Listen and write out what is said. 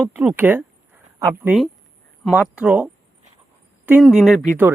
শত্রুকে আপনি মাত্র 3 দিনের ভিতরে।